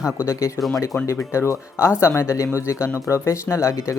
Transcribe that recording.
ಹಾಕುವುದಕ್ಕೆ ಶುರು ಮಾಡಿಕೊಂಡು ಬಿಟ್ಟರು. ಆ ಸಮಯದಲ್ಲಿ ಮ್ಯೂಸಿಕ್ ಅನ್ನು ಪ್ರೊಫೆಷನಲ್ ಆಗಿ.